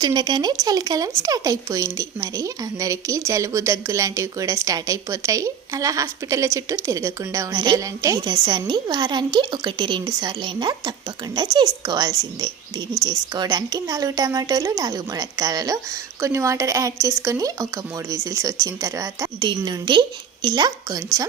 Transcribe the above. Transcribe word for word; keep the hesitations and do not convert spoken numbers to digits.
ఉండగానే చలికాలం స్టార్ట్ అయిపోయింది. మరి అందరికీ జలుబు, దగ్గు లాంటివి కూడా స్టార్ట్ అయిపోతాయి. అలా హాస్పిటల్ చుట్టూ తిరగకుండా ఉండాలంటే ఈ రసాన్ని వారానికి ఒకటి రెండు సార్లైనా తప్పకుండా చేసుకోవాల్సిందే. దీన్ని చేసుకోవడానికి నాలుగు టమాటోలు, నాలుగు మునక్కాయలు, కొన్ని వాటర్ యాడ్ చేసుకొని ఒక మూడు విజిల్స్ వచ్చిన తర్వాత దీని నుండి ఇలా కొంచెం.